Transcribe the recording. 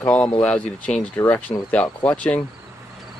Column allows you to change direction without clutching.